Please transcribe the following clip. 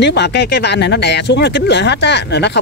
Nếu mà cái van này nó đè xuống nó kín lại hết á là nó không.